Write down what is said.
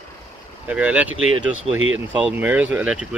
You have your electrically adjustable heat and folding mirrors with electric